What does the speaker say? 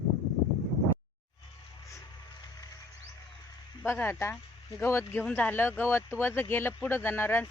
बघा आता गवत घेऊन झालं, गवत वज गेलं पुढं जनावरांसाठी.